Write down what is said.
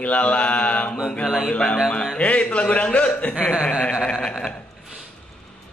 Ilalang, menghalangi pandangan. Itu lagu dangdut.